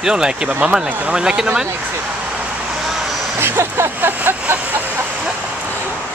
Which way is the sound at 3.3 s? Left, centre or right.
Right.